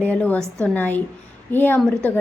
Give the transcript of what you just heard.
వస్తున్నాయి. ఈ అమృత.